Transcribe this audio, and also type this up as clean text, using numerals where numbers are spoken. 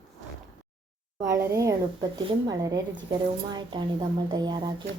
വളരെ എളുപ്പത്തിലും വളരെ രുചികരവുമായിട്ടാണ് ഇത് നമ്മൾ തയ്യാറാക്കി.